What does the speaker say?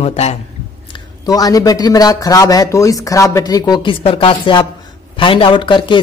होता है। तो यानी बैटरी मेरा खराब है, तो इस खराब बैटरी को किस प्रकार से आप फाइंड आउट करके।